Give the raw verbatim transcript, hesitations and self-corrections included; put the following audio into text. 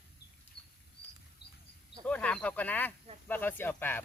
โทรถามเขาก่อนนะ ว่าเขาสิเอาป่า